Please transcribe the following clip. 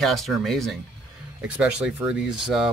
Are amazing, especially for these